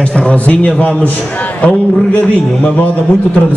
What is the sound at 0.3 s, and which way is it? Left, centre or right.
A man's voice, left.